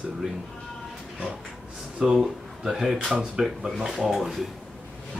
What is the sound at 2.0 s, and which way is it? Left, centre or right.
Speech, centre.